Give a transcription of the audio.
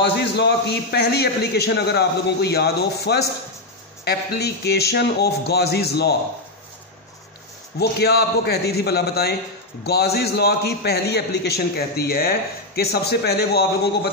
गॉसिस law की पहली application अगर आप लोगों को याद हो, first application of Gauss's law, वो क्या आपको कहती थी भला बताएं। गॉसिस लॉ की पहली एप्लीकेशन कहती है कि सबसे पहले वो आप लोगों को